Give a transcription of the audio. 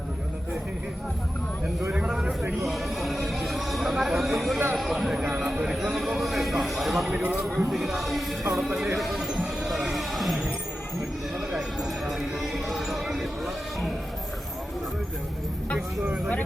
എന്തോരം കുഴപ്പമൊന്നുമില്ല. കാണാത്തവർക്ക് അവിടെ തന്നെ.